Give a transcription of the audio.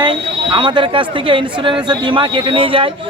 আমাদের কাছ থেকে ইন্স্যুরেন্সের বিমা কেটে নিয়ে যায়।